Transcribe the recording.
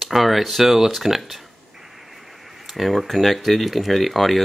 Alright, so let's connect. And we're connected. You can hear the audio